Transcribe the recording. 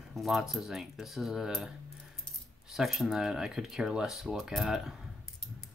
Lots of zinc. This is a section that I could care less to look at.